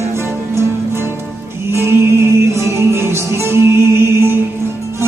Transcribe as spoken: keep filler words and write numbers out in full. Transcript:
Τη μυστική.